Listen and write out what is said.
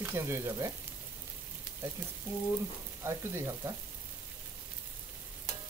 Change হয়ে যাবে। এক স্পুন আর একটু দিই হালকা।